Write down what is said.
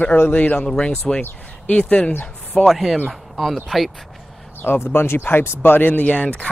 Early lead on the ring swing. Ethan fought him on the pipe of the bungee pipes, but in the end,